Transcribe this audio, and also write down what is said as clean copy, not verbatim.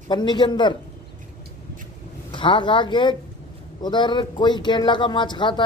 पन्नी के अंदर खा खा के। उधर कोई केरला का माछ खाता।